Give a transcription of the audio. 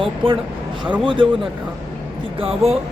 पण हरवू देऊ नका. ती गावं.